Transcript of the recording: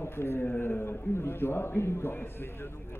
Une victoire facile.